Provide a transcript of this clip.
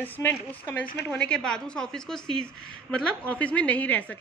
उस कमेंसमेंट होने के बाद उस ऑफिस को सीज, मतलब ऑफिस में नहीं रह सके।